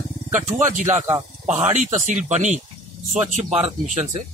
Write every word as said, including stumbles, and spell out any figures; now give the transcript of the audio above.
कठुआ जिला का पहाड़ी तहसील बनी स्वच्छ भारत मिशन से।